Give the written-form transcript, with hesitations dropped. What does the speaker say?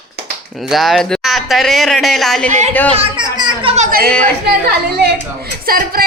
जाळ आता रे रडायला आलेले तो. काका बघा, इमोशनल झालेले. सरप्राईज.